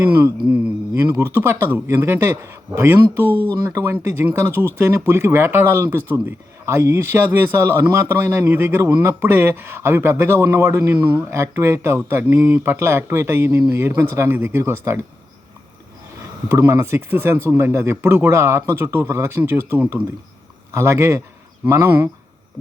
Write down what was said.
నిన్ను గుర్తుపట్టదు. ఎందుకంటే భయంతో ఉన్నటువంటి జింకను చూస్తేనే పులికి వేటాడాలనిపిస్తుంది. ఆ ఈర్ష్యాద్వేషాలు అనుమాత్రమైన నీ దగ్గర ఉన్నప్పుడే అవి పెద్దగా ఉన్నవాడు నిన్ను యాక్టివేట్ అవుతాడు, నీ పట్ల యాక్టివేట్ అయ్యి నిన్ను ఏడిపించడానికి దగ్గరికి వస్తాడు. ఇప్పుడు మన సిక్స్త్ సెన్స్ ఉందండి, అది ఎప్పుడు కూడా ఆత్మ చుట్టూ ప్రదక్షిణ చేస్తూ ఉంటుంది. అలాగే మనం